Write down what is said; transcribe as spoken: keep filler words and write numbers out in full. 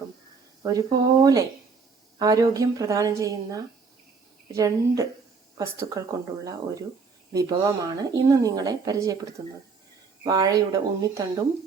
ഒരുപോലെ ആരോഗ്യം പ്രദാനം ചെയ്യുന്ന രണ്ട് വസ്തുക്കൾ കൊണ്ടുള്ള ഒരു വിഭവമാണ് ഇന്ന് നിങ്ങളെ പരിചയപ്പെടുത്തുന്നത്. വാഴയുടെ ഉണ്ണിത്തണ്ടും.